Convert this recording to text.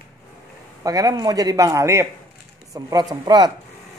Pangeran mau jadi Bang Alip. Semprot-semprot.